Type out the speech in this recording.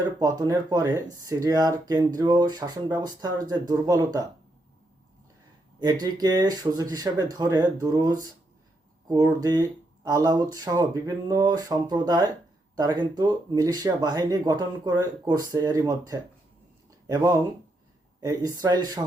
পতনের পরে সিরিয়ার কেন্দ্রীয় শাসন ব্যবস্থার যে দুর্বলতা, এটিকে সুযোগ হিসেবে ধরে দুরুজ, কুর্দি, আলাউত সহ বিভিন্ন সম্প্রদায় তারা কিন্তু মিলিশিয়া বাহিনী গঠন করছে এরই মধ্যে, এবং ইসরায়েল সহ।